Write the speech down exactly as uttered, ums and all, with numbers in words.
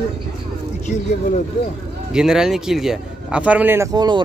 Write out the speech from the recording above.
Ikki yilga bo'ladi-da. Генеральный ikki yilga. Оформление qilib.